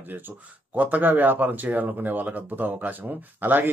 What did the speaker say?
చేయొచ్చు. కొత్తగా వ్యాపారం చేయాలనుకునే వాళ్ళకి అద్భుత అవకాశము. అలాగే.